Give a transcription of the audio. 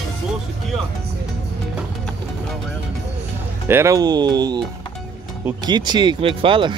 O bolso aqui, ó. Era o kit, como é que fala?